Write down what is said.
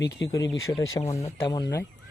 বিক্রি করি, বিষয়টা সামান্য তেমন নয়।